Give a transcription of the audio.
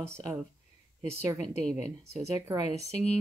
Of his servant David. So Zechariah is singing.